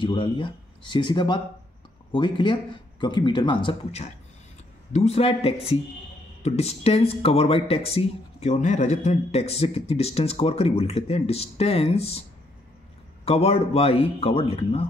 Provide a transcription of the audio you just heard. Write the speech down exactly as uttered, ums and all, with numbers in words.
Zero डाल दिया, सीधा सीधा बात हो गई क्लियर, क्योंकि मीटर में आंसर पूछा है। दूसरा है टैक्सी, तो distance cover by taxi, क्यों है रजत ने टैक्सी से कितनी डिस्टेंस कवर करी वो लिख लेते हैं। Distance covered by, covered लिखना।